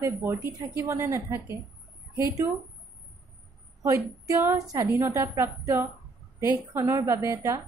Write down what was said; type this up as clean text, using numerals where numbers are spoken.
বৰ্তি থাকিবনে নাথাকে, সেইটো সদ্য স্বাধীনতাপ্ৰাপ্ত দেশখনৰ বাবে এটা।